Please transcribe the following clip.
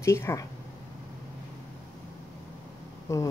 จี้ค่ะ